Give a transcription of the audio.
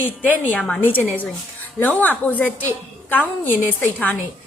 တဲ့နေရာမှာနေချင်တယ်ဆိုရင်လုံးဝ positive ကောင်းမြင်တဲ့စိတ်ထားနဲ့။